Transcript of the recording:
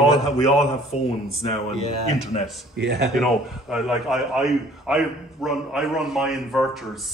We all have phones now and internet. You know, like I run my inverters.